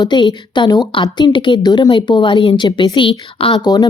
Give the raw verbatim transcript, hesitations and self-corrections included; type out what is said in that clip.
తను అత్తింటికే దూరం అయిపోవాలి అని చెప్పేసి ఆ కోణం.